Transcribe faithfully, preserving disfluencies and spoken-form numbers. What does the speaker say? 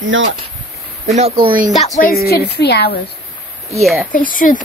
Not, we're not going That weighs two to three hours. Yeah. Takes two.